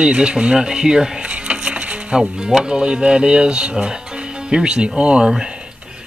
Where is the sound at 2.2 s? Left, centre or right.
Centre.